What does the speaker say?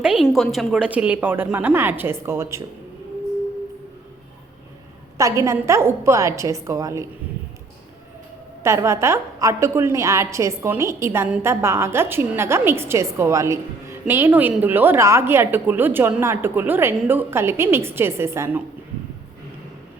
ఇంకొంచెం కూడా chilli powder మనం యాడ్ చేసుకోవచ్చు. తగినంత ఉప్పు యాడ్ చేసుకోవాలి. తర్వాత అటుకుల్ని యాడ్ చేసుకొని ఇదంతా బాగా చిన్నగా మిక్స్ చేసుకోవాలి. నేను ఇందులో రాగి అటుకులు, జొన్న అటుకులు రెండు కలిపి మిక్స్ చేసేసాను.